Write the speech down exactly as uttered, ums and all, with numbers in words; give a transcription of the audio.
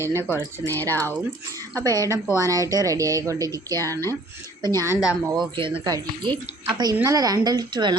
തന്നെ കുറച്ച് നേരമാവും. അപ്പോൾ ഏട്ടൻ പോകാനായിട്ട് റെഡി ആയിക്കൊണ്ടിരിക്കുകയാണ്. അപ്പോൾ ഞാൻ എന്താ മുഖമൊക്കെ ഒന്ന് കഴുകി. അപ്പോൾ ഇന്നലെ രണ്ട് ലിറ്റർ വെള്ളം.